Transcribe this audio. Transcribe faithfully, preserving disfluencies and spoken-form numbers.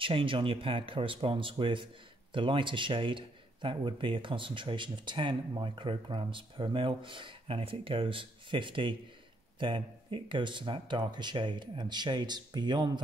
Change on your pad corresponds with the lighter shade. That would be a concentration of ten micrograms per mil, and if it goes fifty, then it goes to that darker shade, and shades beyond